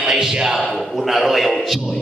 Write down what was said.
Maisha yako una roho ya uchoyo.